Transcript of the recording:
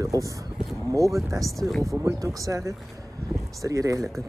Of mogen testen, of hoe moet je het ook zeggen. Is er hier eigenlijk een